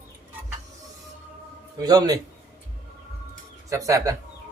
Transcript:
ท่านผู้ชมนี่ แซ่บๆ นะ